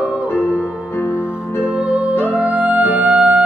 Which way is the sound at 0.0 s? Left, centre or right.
Centre.